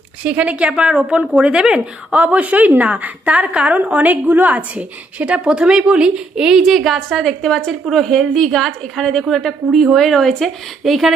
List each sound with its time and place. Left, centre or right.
0.3 s a woman's voice: right; by 11.1 s centre